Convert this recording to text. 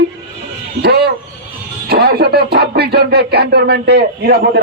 যে 626 জনকে ক্যান্টনমেন্টে নিরাপদে।